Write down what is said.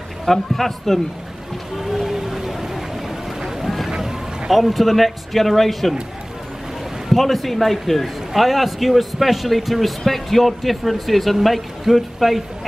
And pass them on to the next generation. Policymakers, I ask you especially to respect your differences and make good faith.